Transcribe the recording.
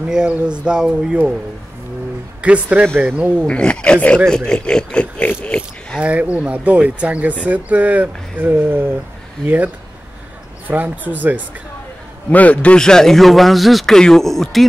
Miel îți dau eu. Câți trebuie, nu unul, câți trebuie. Aia e una. Doi, ți-am găsit ied franțuzesc. Mă, deja eu v-am zis că eu.